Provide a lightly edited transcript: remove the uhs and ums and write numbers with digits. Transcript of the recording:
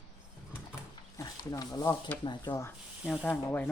อ่ะพี่น้องก็ลอกแคปหน้าจอแนวทางเอาไว้เนาะ